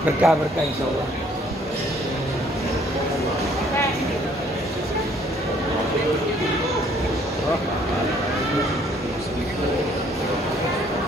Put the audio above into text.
Berkah, berkah, insya Allah.